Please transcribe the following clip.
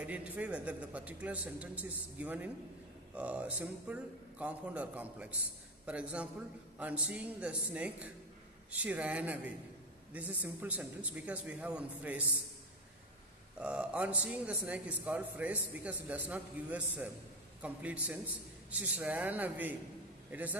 Identify whether the particular sentence is given in simple, compound or complex. For example, on seeing the snake, she ran away. This is simple sentence because we have one phrase. On seeing the snake is called phrase because it does not give us a complete sense. She ran away. It is a